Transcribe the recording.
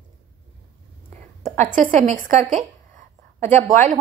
तो अच्छे से मिक्स करके और जब बॉयल।